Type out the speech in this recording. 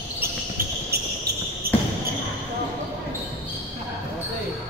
Okay.